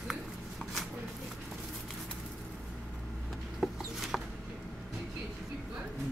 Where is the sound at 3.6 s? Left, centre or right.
Centre.